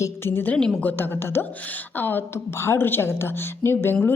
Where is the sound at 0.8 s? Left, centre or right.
Left.